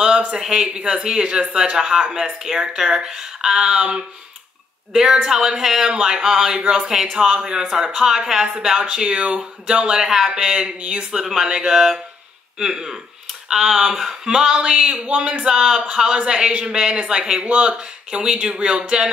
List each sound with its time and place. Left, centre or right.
0.5 s speech: right
5.9 s speech: right
7.0 s speech: centre
7.2 s speech: centre
8.7 s speech: right
9.9 s speech: centre
10.8 s speech: right
11.1 s speech: centre
13.5 s speech: centre; by 15.4 s right
15.4 s speech: centre; by 17.2 s right
17.2 s speech: centre
17.5 s speech: right